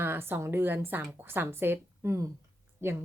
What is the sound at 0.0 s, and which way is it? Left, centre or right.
Speech, right.